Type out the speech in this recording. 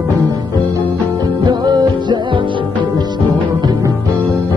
No dancing is for me.